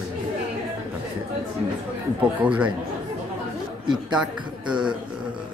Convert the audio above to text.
Takie upokorzenie. I tak.